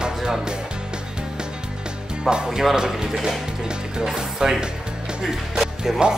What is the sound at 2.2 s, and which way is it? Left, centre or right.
Speech, centre.